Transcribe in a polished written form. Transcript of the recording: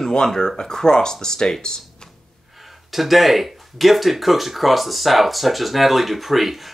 Wonder across the states. Today, gifted cooks across the South, such as Natalie Dupree,